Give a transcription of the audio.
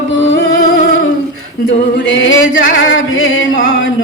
দূরে যাবে মন।